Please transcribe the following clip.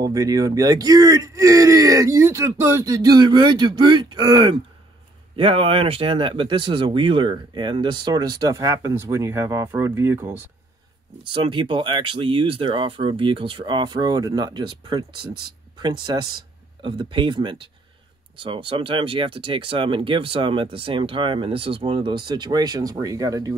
Video and be like, you're an idiot, you're supposed to do it right the first time. Yeah, well, I understand that, but this is a wheeler, and this sort of stuff happens when you have off-road vehicles. Some people actually use their off-road vehicles for off-road and not just princess of the pavement. So sometimes you have to take some and give some at the same time, and this is one of those situations where you got to do